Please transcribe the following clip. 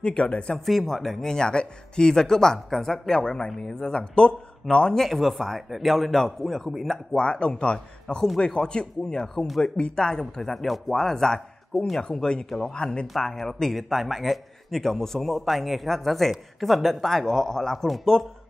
Như kiểu để xem phim hoặc để nghe nhạc ấy. Thì về cơ bản cảm giác đeo của em này mình đánh giá rằng tốt, nó nhẹ vừa phải để đeo lên đầu cũng như là không bị nặng quá, đồng thời nó không gây khó chịu cũng như là không gây bí tai trong một thời gian đeo quá là dài, cũng như là không gây như kiểu nó hằn lên tai hay nó tỉ lên tai mạnh ấy, như kiểu một số mẫu tai nghe khác giá rẻ, cái phần đệm tai của họ họ làm không được tốt.